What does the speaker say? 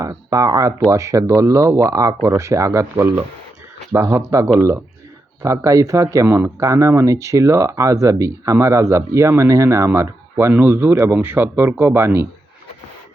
তা আতুয়া সে ধরল, ওয়া আকর সে আঘাত করলো বা হত্যা করলো। ফাকাইফা কেমন, কানা মানে ছিল, আজাবি আমার আজাব, ইয়া মানে হেন আমার, ওয়া নুজুর এবং সতর্ক বাণী।